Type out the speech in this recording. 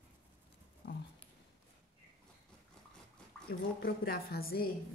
Ó. Eu vou procurar fazer.